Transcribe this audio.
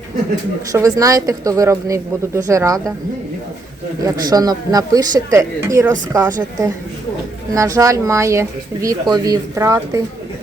Якщо ви знаєте, хто виробник, буду дуже рада. Якщо напишете і розкажете. На жаль, має вікові втрати.